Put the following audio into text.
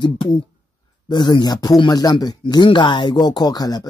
Mpu, bese ngiyaphuma, mhlambe ngingayi kokhokha lapha.